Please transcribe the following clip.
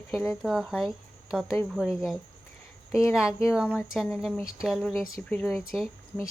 ফেলে দেওয়া হয় ততই ভরে যায়। তো এর আগেও আমার চ্যানেলে মিষ্টি আলুর রেসিপি রয়েছে।